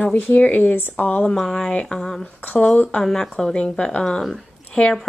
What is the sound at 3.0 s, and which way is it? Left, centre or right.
A woman's voice, centre.